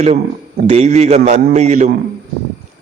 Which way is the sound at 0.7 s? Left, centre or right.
Right.